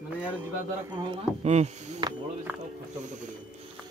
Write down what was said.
ମାନେ ୟାର ଯିବା ଦ୍ୱାରା କ'ଣ ହବ ନା ବଳ ବେଶୀ ଖର୍ଚ୍ଚ ପଡ଼ିବନି।